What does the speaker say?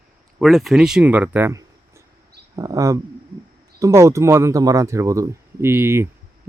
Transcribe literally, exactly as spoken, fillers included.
ಒಳ್ಳೆ ಫಿನಿಶಿಂಗ್ ಬರುತ್ತೆ. ತುಂಬ ಉತ್ತಮವಾದಂಥ ಮರ ಅಂತ ಹೇಳ್ಬೋದು ಈ.